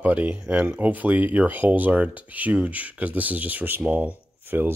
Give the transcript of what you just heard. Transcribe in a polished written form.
Putty, and hopefully your holes aren't huge because this is just for small fills.